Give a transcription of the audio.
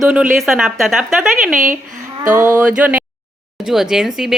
નું લેસન આપતા હતા કે નહીં? તો જો ને, જુઓ, જેન્સી.